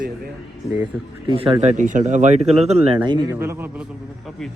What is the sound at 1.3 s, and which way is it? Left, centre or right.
Speech, centre.